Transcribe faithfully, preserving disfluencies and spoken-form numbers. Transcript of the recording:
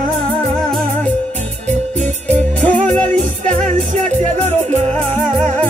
Con la distancia te adoro más.